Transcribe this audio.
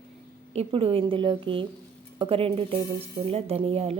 ఇప్పుడు ఇందులోకి ఒక 2 టేబుల్ స్పూన్ల ధనియాలు.